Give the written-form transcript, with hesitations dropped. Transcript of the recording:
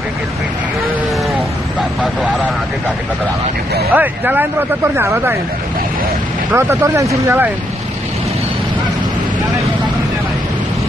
Bikin video tanpa suara nanti kasih keterangan di bawah. Hei, nyalain rotatornya, rotain. Rotatornya yang suruh nyalain.